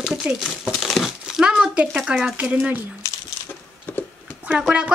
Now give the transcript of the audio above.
くっついてる。マモってったから開けるのりの。こらこらこ。